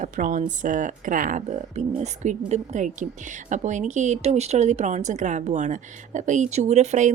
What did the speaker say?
Prawns, crab, പിന്നെ സ്ക്വിഡും കഴിക്കും. അപ്പോൾ എനിക്ക് ഏറ്റവും ഇഷ്ടമുള്ളത് ഈ പ്രോൺസും ക്രാബുമാണ്. അപ്പോൾ ഈ ചൂര ഫ്രൈ.